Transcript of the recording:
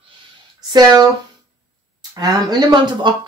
So, in the month of